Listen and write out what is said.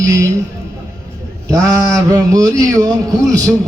তারপর মরিয়ম কুলসুম।